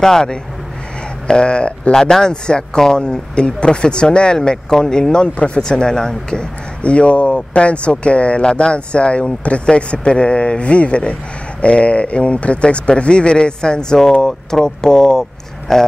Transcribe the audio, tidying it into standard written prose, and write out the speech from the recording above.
La danza con il professionale ma con il non professionale anche. Io penso che la danza è un pretesto per vivere, è un pretesto per vivere senza troppo.